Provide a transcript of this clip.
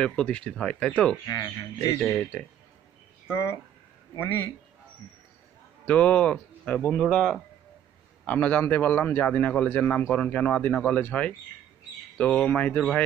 প্রতিষ্ঠিত হয়, তাই তো? হ্যাঁ হ্যাঁ, এটাই এটাই। তো উনি তো বন্ধুরা, আমরা জানতে পারলাম যে আদিনা কলেজের নামকরণ কেন আদিনা কলেজ হয়। তো মাহিদুর ভাই।